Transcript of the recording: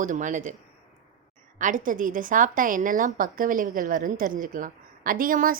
போதுமானது. அடுத்தது இதை சாப்பிட்டா என்னெல்லாம் பக்க விளைவுகள் வரும்னு தெரிஞ்சுக்கலாம். அதிகமாக.